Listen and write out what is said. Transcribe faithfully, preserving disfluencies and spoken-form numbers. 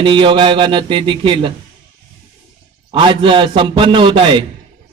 आणि योगायोगानं ते देखील आज संपन्न होत आहे.